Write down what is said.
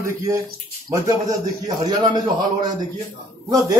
देखिए, मध्य प्रदेश देखिए, हरियाणा में जो हाल हो रहा है देखिए, पूरा देश।